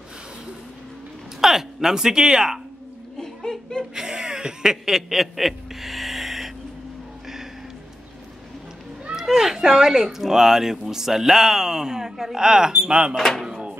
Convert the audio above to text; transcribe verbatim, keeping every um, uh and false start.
Eh, namsikia. Salamu alaikum. Wa alaikum salam. Ah, mama huyu.